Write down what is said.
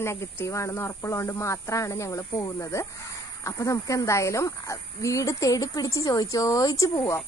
Negative ആണെന്ന് ഉറപ്പുള്ളതുകൊണ്ട് മാത്രമാണ് ഞങ്ങൾ പോകുന്നത്. അപ്പൊ നമുക്ക് എന്തായാലും വീട് തേടി പിടിച്ച് ചോദിച്ച് ചോദിച്ച് പോവാം.